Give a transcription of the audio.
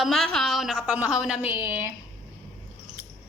Pamahaw, nakapamahaw na mi.